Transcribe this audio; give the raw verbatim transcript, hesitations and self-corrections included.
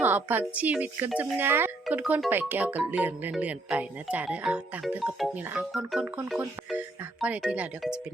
หอพักชีวิตคนทำงาน คนๆไปแก้วก็เลื่อนเลื่อนเลื่อนไปนะจ๊ะเด้อเอาตั้งเทิงกระปุกนี่ละเอาคนคนคนคนอ่ะพอได้ที่แล้วเดี๋ยวก็จะเป็น